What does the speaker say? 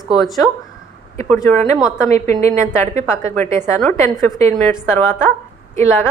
చేసుకోవచ్చు. ఇప్పుడు చూడండి, మొత్తం ఈ పిండిని నేను తడిపి పక్కకు పెట్టేశాను. 10-15 మినిట్స్ తర్వాత ఇలాగా.